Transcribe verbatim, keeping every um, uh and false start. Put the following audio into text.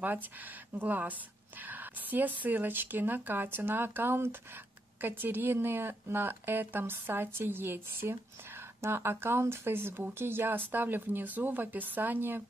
Глаз. Все ссылочки на Катю, на аккаунт Катерины на этом сайте Etsy, на аккаунт в Фейсбуке я оставлю внизу в описании.